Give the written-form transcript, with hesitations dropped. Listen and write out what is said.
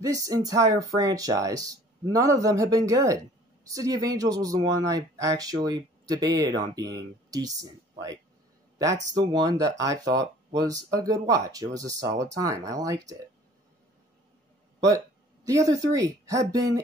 This entire franchise, none of them have been good. City of Angels was the one I actually debated on being decent. Like, that's the one that I thought was a good watch. It was a solid time. I liked it. But the other three have been